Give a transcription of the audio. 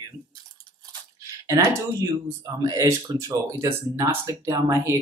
And I do use edge control. It does not slick down my hair.